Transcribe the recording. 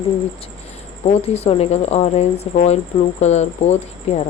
دے وچ بہت ہی سوہنے colour، orange, royal blue colour, بہت ہی پیارا۔